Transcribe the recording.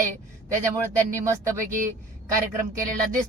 आहे, त्याच्यामुळे त्यांनी मस्तपैकी कार्यक्रम केलेला दिसतो.